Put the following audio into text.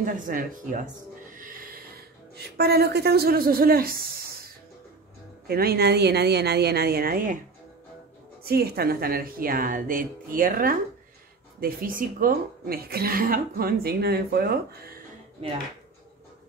Las energías. Para los que están solos o solas, que no hay nadie, nadie, nadie, nadie, nadie, sigue estando esta energía de tierra, de físico, mezclada con signo de fuego. Mira.